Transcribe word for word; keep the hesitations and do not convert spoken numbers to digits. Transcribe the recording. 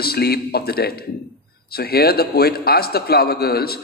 Sleep of the dead. So here the poet asked the flower girls.